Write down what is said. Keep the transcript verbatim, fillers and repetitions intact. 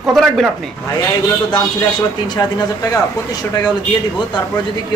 কত রাখবেন আপনি? ভাইয়া, এগুলো তো দাম ছিল একশো তিন সাড়ে তিন হাজার টাকা, পঁচিশশো টাকা হলে দিয়ে দিব। তারপরে যদি কেউ